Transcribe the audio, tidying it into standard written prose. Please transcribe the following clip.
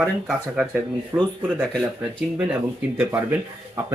পারেন, কাছাকাছি একদম ক্লোজ করে দেখালে আপনারা চিনবেন এবং কিনতে পারবেন। আপনার।